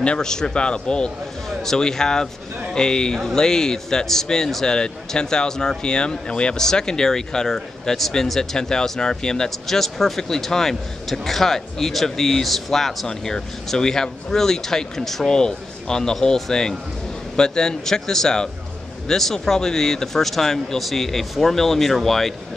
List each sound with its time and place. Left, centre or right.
0.0 s a man's voice: left
1.6 s a man's voice: centre
9.7 s speech: centre